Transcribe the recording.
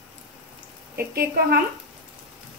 एक केक को हम।